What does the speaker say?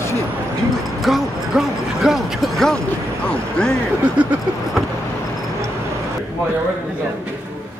Shit, do it. Go, go, go, go. Oh, damn. Come on, y'all ready? Let's go.